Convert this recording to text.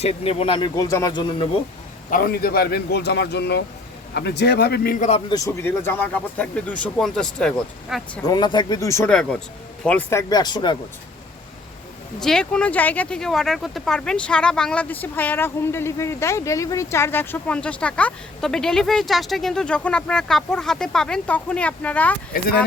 Set নেবো না, আমি গোল জামার জন্য নেবো, তারাও নিতে পারবেন গোল জামার জন্য। আপনি যেভাবে মিন কথা আপনাদের সুবিধা। এগুলো জামার কাপড় থাকবে 250 টাকা গজ। আচ্ছা। রন্না থাকবে 200 টাকা গজ, ফলস থাকবে 100 টাকা গজ। যে কোনো জায়গা থেকে অর্ডার করতে পারবেন। সারা বাংলাদেশে ভাইয়ারা হোম ডেলিভারি দেয়। ডেলিভারি চার্জ 150 টাকা। তবে ডেলিভারি চার্জটা কিন্তু যখন আপনারা কাপড় হাতে পাবেন তখনই আপনারা। এই যে।